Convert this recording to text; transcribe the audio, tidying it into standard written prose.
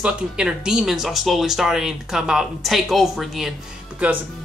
Fucking inner demons are slowly starting to come out and take over again, because